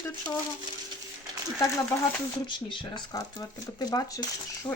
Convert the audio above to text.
До чого. І так набагато зручніше розкатувати, бо ти бачиш, що.